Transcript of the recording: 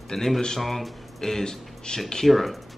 The name of the song is Shakira.